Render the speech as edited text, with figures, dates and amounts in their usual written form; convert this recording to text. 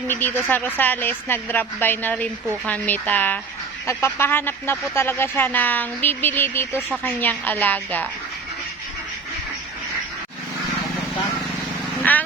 Kami dito sa Rosales, nag-drop by na rin po kami ta. Nagpapahanap na po talaga siya ng bibili dito sa kanyang alaga. Ang